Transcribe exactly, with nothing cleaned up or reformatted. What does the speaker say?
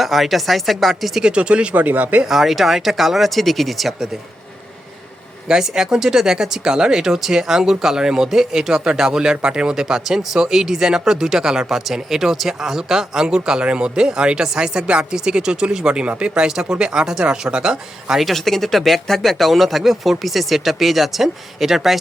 আর এটা সাইজ থাকবে আটত্রিশ থেকে চৌচল্লিশ বডি মাপে। আর এটা আরেকটা কালার আছে, দেখিয়ে দিচ্ছি আপনাদের। গাইস, এখন যেটা দেখাচ্ছি কালার, এটা হচ্ছে আঙ্গুর কালারের মধ্যে। এটা আপনার ডাবল লেয়ার পাটের মধ্যে পাচ্ছেন। সো এই ডিজাইন আপনারা দুইটা কালার পাচ্ছেন। এটা হচ্ছে হালকা আঙ্গুর কালারের মধ্যে, আর এটা সাইজ থাকবে আটত্রিশ থেকে চৌচল্লিশ বডি মাপে। প্রাইসটা পড়বে আট হাজার আটশো টাকা। আর এটার সাথে কিন্তু একটা ব্যাগ থাকবে, একটা অন্য থাকবে। ফোর পিসের সেটটা পেয়ে যাচ্ছেন। এটার প্রাইস।